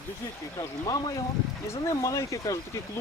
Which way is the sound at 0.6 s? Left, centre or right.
Left.